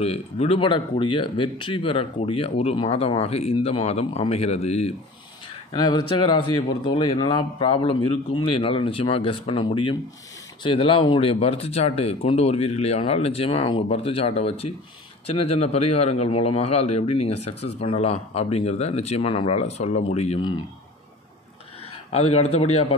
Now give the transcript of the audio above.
விடுபடக்கூடிய, வெற்றி பெறக்கூடிய ஒரு மாதமாக இந்த மாதம் அமைகிறது. ஏன்னா விருச்சக ராசியை பொறுத்தவரை என்னெல்லாம் ப்ராப்ளம் இருக்கும்னு என்னால் நிச்சயமாக கெஸ் பண்ண முடியும். ஸோ இதெல்லாம் உங்களுடைய பர்த் சார்ட்டு கொண்டு வருவீர்களே ஆனால் நிச்சயமாக அவங்க பர்த் சார்ட்டை வச்சு சின்ன சின்ன பரிகாரங்கள் மூலமாக அதை எப்படி நீங்கள் சக்ஸஸ் பண்ணலாம் அப்படிங்கிறத நிச்சயமாக நம்மளால் சொல்ல முடியும். அதுக்கு அடுத்தபடியாக.